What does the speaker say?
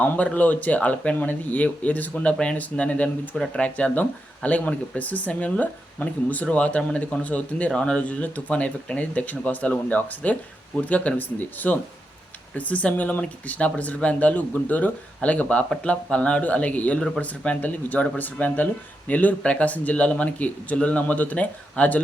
నవంబర్లో వచ్చే అల్పపీడనం అనేది ఏ ఏ దిశ గుండా ప్రయాణిస్తుంది అనే దాని గురించి కూడా ట్రాక్ చేద్దాం. అలాగే మనకి ప్రస్తుత సమయంలో మనకి ముసురు వాతావరణం అనేది కొనసాగుతుంది. రానున్న రోజుల్లో తుఫాన్ ఎఫెక్ట్ అనేది దక్షిణ కోస్తాలో ఉండే అవకాశం పూర్తిగా కనిపిస్తుంది. సో ప్రస్తుత సమయంలో మనకి కృష్ణా పరిసర ప్రాంతాలు, గుంటూరు, అలాగే బాపట్ల, పల్నాడు, అలాగే ఏలూరు పరిసర ప్రాంతాలు, విజయవాడ పరిసర ప్రాంతాలు, నెల్లూరు, ప్రకాశం జిల్లాలో మనకి జల్లులు నమోదవుతున్నాయి. ఆ జల్లులు.